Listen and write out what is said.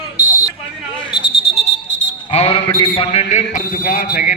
Avarampatti 12 second.